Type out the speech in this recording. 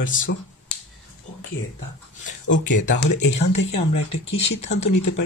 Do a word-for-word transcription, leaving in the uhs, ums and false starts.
পারছো? ওকে, তা ওকে তাহলে এখান থেকে আমরা একটা কি সিদ্ধান্ত নিতে পারি?